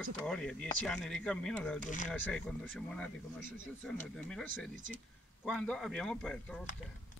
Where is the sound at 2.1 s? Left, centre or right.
Centre.